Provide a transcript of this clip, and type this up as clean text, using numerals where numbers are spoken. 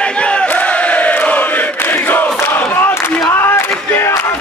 Og vi har ikke.